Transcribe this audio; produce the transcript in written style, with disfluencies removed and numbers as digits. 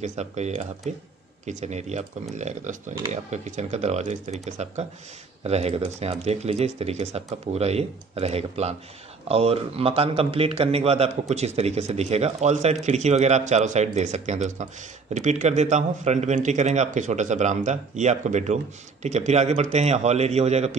से आपका ये यहाँ पे किचन एरिया आपको मिल जाएगा दोस्तों। ये आपका किचन का दरवाज़ा इस तरीके से आपका रहेगा दोस्तों, आप देख लीजिए इस तरीके से आपका पूरा ये रहेगा प्लान। और मकान कंप्लीट करने के बाद आपको कुछ इस तरीके से दिखेगा। ऑल साइड खिड़की वगैरह आप चारों साइड दे सकते हैं दोस्तों। रिपीट कर देता हूँ, फ्रंट में एंट्री करेंगे आपके छोटा सा बरामदा, ये आपको बेडरूम, ठीक है। फिर आगे बढ़ते हैं, यहाँ हॉल एरिया हो जाएगा।